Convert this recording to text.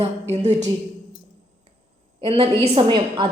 എന്തു പറ്റി? എന്നാൽ ഈ സമയം.